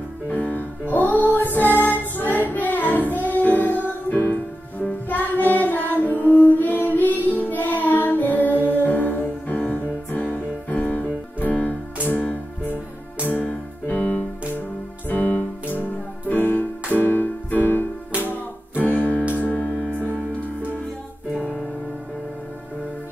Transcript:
Olsens rytme er fed. Kom venner, nu vil vi være med.